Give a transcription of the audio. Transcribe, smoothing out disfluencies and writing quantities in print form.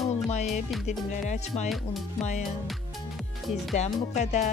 Olmayı, bildirimleri açmayı unutmayın. Bizden bu kadar.